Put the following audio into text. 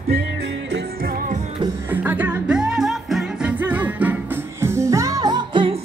Spirit is strong. I got better things to do. Better things.